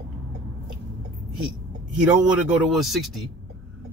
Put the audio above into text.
He don't want to go to 160.